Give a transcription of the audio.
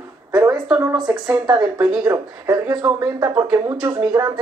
Pero esto no los exenta del peligro. El riesgo aumenta porque muchos migrantes